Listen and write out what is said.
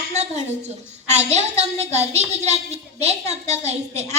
ભણું છું. આજે હું તમને ગરવી ગુજરાત વિશે બે શબ્દ કહીશ. તે.